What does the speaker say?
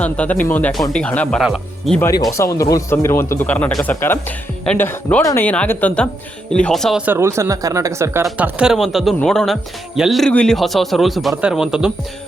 ಅಂತಂದರೆ ನಿಮ್ಮ ಒಂದು ಅಕೌಂಟಿಗೆ ಹಣ ಬರಲ್ಲ. ಈ ಬಾರಿ ಹೊಸ ಒಂದು ರೂಲ್ಸ್ ತಂದಿರುವಂಥದ್ದು ಕರ್ನಾಟಕ ಸರ್ಕಾರ. ಆ್ಯಂಡ್ ನೋಡೋಣ ಏನಾಗುತ್ತಂತ. ಇಲ್ಲಿ ಹೊಸ ಹೊಸ ರೂಲ್ಸನ್ನು ಕರ್ನಾಟಕ ಸರ್ಕಾರ ತರ್ತಾ ಇರುವಂಥದ್ದು ನೋಡೋಣ. ಎಲ್ರಿಗೂ ಇಲ್ಲಿ ಹೊಸ ಹೊಸ ರೂಲ್ಸ್ ಬರ್ತಾ ಇರುವಂಥದ್ದು.